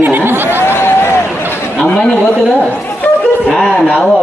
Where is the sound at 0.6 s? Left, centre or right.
Left.